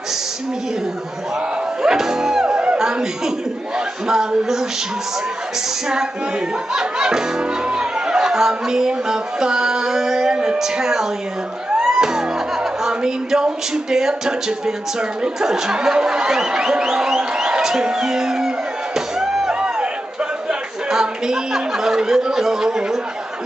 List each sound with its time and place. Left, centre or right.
1.8 s speech: centre
6.7 s speech: centre
11.7 s music: centre
12.8 s speech: centre
18.9 s music: centre
20.9 s speech: centre